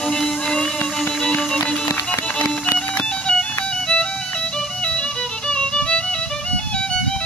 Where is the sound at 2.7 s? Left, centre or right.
Left.